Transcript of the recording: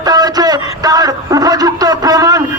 হয়েছে তার উপযুক্ত প্রমাণ।